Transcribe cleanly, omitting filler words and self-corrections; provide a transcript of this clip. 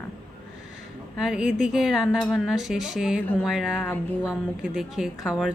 আর এদিকে রান্না বান্না শেষে হুমায়রা আব্বু আম্মুকে দেখে খাওয়ার।